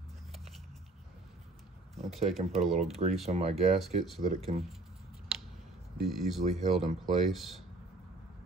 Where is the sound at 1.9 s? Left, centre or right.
Centre.